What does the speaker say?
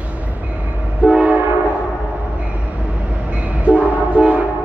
(no speech)